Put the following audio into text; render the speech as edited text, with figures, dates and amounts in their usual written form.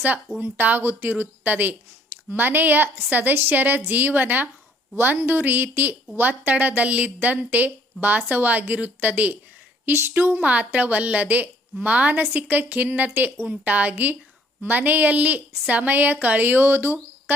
ಉಂಟಾಗುತ್ತಿರುತ್ತದೆ. ಮನೆಯ ಸದಸ್ಯರ ಜೀವನ ಒಂದು ರೀತಿ ಒತ್ತಡದಲ್ಲಿದ್ದಂತೆ ಭಾಸವಾಗಿರುತ್ತದೆ. ಇಷ್ಟು ಮಾತ್ರವಲ್ಲದೆ ಮಾನಸಿಕ ಖಿನ್ನತೆ ಉಂಟಾಗಿ ಮನೆಯಲ್ಲಿ ಸಮಯ ಕಳೆಯೋದು.